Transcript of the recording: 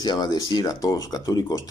Va a decir a todos los católicos.